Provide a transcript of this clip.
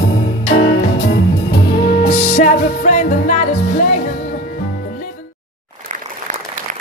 Sad refrain the night is playing. The living.